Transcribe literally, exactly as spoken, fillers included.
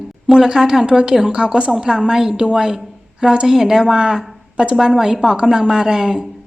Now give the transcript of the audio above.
มูลค่าทางธุรกิจของเขาก็ทรงพลังมากอีกด้วย เราจะเห็นได้ว่าปัจจุบันหวังอี้ป๋อกำลังมาแรง